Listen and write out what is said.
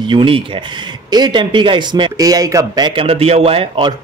Unique है। 8 MP का इसमें AI का बैक कैमरा दिया हुआ है और